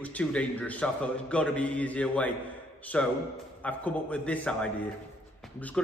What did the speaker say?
Was too dangerous, so I thought it's got to be an easier way. So I've come up with this idea. I'm just going